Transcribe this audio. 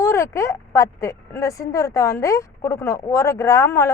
100க்கு 10 இந்த சிந்தூரத்தை வந்து கொடுக்கணும். 1 கிராம்.